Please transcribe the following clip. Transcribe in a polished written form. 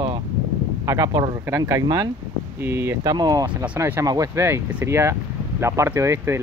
Acá por Gran Caimán y estamos en la zona que se llama West Bay, que sería la parte oeste de